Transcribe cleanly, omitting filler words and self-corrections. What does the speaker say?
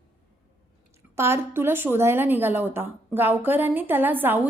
पार्थ तुला शोधायला निघाला होता. गावकऱ्यांनी त्याला जाऊ.